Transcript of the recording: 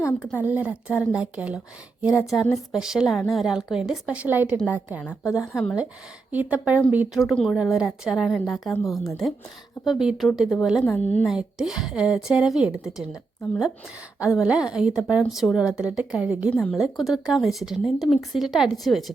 നമുക്ക് നല്ലൊരു അച്ചാർ ഉണ്ടാക്കിയാലോ. ഈ ഒരു അച്ചാറിന് സ്പെഷ്യലാണ്, ഒരാൾക്ക് വേണ്ടി സ്പെഷ്യലായിട്ട് ഉണ്ടാക്കുകയാണ്. അപ്പോൾ അതാ നമ്മൾ ഈത്തപ്പഴം ബീട്രൂട്ടും കൂടെ ഉള്ള ഒരു അച്ചാറാണ് ഉണ്ടാക്കാൻ പോകുന്നത്. അപ്പോൾ ബീട്രൂട്ട് ഇതുപോലെ നന്നായിട്ട് ചിരവി എടുത്തിട്ടുണ്ട് നമ്മൾ. അതുപോലെ ഈത്തപ്പഴം ചൂടുവെള്ളത്തിലിട്ട് കഴുകി നമ്മൾ കുതിർക്കാൻ വെച്ചിട്ടുണ്ട്. എന്നിട്ട് മിക്സിയിലിട്ട് അടിച്ച് വെച്ചിട്ടുണ്ട്.